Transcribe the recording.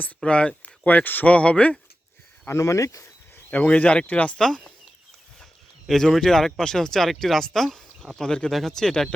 প্রায় কয়েকশো হবে আনুমানিক। এবং এই যে আরেকটি রাস্তা, এই জমিটির আরেক পাশে হচ্ছে আরেকটি রাস্তা আপনাদেরকে দেখাচ্ছি। এটা একটা।